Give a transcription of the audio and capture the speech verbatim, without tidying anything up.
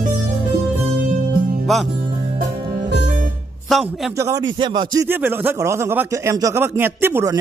Vâng. Xong em cho các bác đi xem vào chi tiết về nội thất của nó, xong các bác em cho các bác nghe tiếp một đoạn.